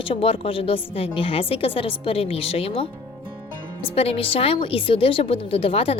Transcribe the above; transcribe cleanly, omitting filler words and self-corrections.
Що морква вже досить навіть м'ягесенька, зараз перемішуємо. Перемішаємо і сюди вже будемо додавати.